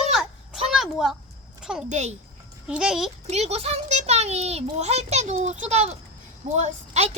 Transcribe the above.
총알 뭐야? 총. 네. 2대2? 그리고 상대방이 뭐 할 때도 수가 뭐 아이템.